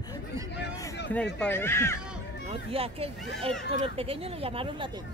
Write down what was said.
En el padre. No, tía, es que con el pequeño le llamaron la atención.